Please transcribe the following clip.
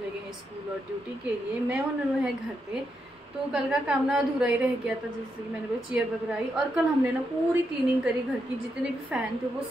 गए स्कूल और ड्यूटी के लिए। मैं और नन्नू है घर पे, तो कल का काम ना अधूरा ही रह गया था, जैसे कि मैंने वो चेयर वगैरह आई। और कल हमने ना पूरी क्लीनिंग करी घर की, जितने भी फ़ैन थे वो।